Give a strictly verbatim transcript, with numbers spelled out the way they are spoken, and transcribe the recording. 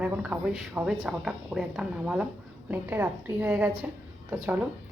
এখন খাবো, এই সবে চাউটা করে একদম নামালাম, অনেকটাই রাত্রি হয়ে গেছে। তো চলো।